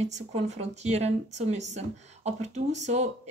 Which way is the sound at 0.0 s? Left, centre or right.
Right.